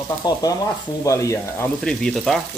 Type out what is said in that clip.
Só tá faltando a fuba ali, a Nutrivita, tá?